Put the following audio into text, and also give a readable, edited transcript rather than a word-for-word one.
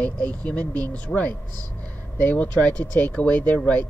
A human being's rights. They will try to take away their right.